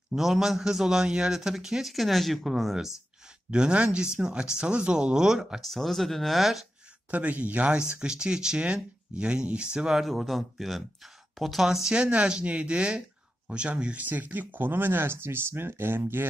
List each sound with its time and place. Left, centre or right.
0.1 s a man's voice: centre
3.4 s speech: centre
5.6 s a man's voice: centre
7.1 s speech: right